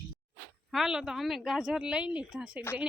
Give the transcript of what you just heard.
હાલો, તો અમે ગાજર લઈ લીધા છે. ગણ્યા.